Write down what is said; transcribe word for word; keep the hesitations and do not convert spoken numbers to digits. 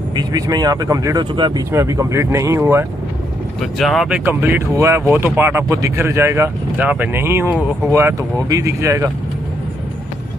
बीच बीच में यहाँ पे कंप्लीट हो चुका है, बीच में अभी कंप्लीट नहीं हुआ है। तो जहाँ पे कंप्लीट हुआ है वो तो पार्ट आपको दिख जाएगा, जहाँ पे नहीं हुआ है तो वो भी दिख जाएगा।